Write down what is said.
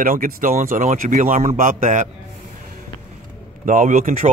They don't get stolen, so I don't want you to be alarmed about that. The all-wheel control.